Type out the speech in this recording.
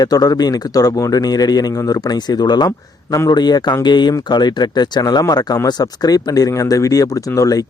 தொடர்பு எனக்கு தொடர்பு கொண்டு நேரடியாக நீங்கள் வந்து விற்பனை செய்து கொள்ளலாம். நம்மளுடைய காங்கேயம் காலை டிராக்டர் சேனலை மறக்காமல் சப்ஸ்கிரைப் பண்ணிடுங்க. அந்த வீடியோ பிடிச்சிருந்தோ லைக்.